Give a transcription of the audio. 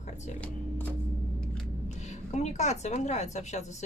Хотели. Коммуникация. Вам нравится общаться с